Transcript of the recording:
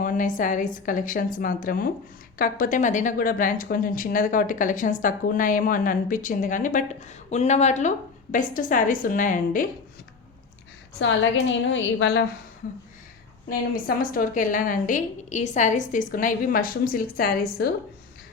బాగున్నాయి శారీస్ కలెక్షన్స్ మాత్రము. కాకపోతే మదీనాగూడ బ్రాంచ్ కొంచెం చిన్నది కాబట్టి కలెక్షన్స్ తక్కువ ఉన్నాయేమో అని అనిపించింది, కానీ బట్ ఉన్న వాటిలో బెస్ట్ శారీస్ ఉన్నాయండి. సో అలాగే నేను ఇవాళ మిస్సమ్మ స్టోర్కి వెళ్ళానండి. ఈ శారీస్ తీసుకున్నా. ఇవి మష్రూమ్ సిల్క్ శారీస్.